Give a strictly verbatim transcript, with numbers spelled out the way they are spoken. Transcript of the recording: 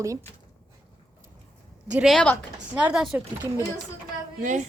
Alayım. Direğe bak. Nereden söktü kim bilir. Ne?